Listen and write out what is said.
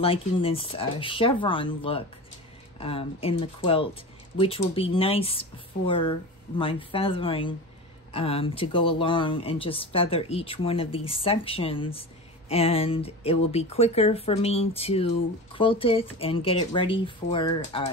Liking this chevron look in the quilt, which will be nice for my feathering to go along and just feather each one of these sections, and it will be quicker for me to quilt it and get it ready for